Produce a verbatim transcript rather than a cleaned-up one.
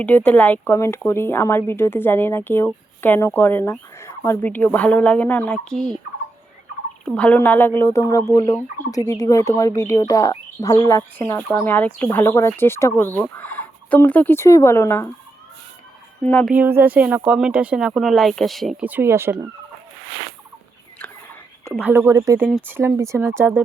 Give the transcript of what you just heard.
ভিডিওতে like comment করি, আমার ভিডিওতে জানি না কেউ কেন করে না। আমার ভিডিও ভালো লাগে না নাকি? ভালো না লাগলেও তোমরা বলো যে দিদিভাই তোমার ভিডিওটা ভালো লাগছে না, তো আমি আরেকটু ভালো করার চেষ্টা করব। তোমরা তো কিছুই বলো না, না ভিউজ আসে, না কমেন্ট আসে, না কোনো লাইক আসে, কিছুই আসে না। তো ভালো করে পেতে নিচ্ছিলাম বিছানার চাদর।